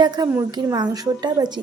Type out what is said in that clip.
রাখা মুরগির মাংসটা বা।